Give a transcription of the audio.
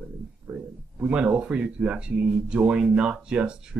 Brilliant. We want to offer you to actually join not just through